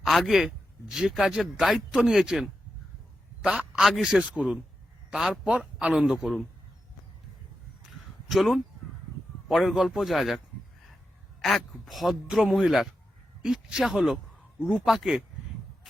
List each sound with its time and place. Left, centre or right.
0.0 s speech: centre
3.4 s a man's voice: centre
3.8 s a man's voice: centre
8.3 s a man's voice: centre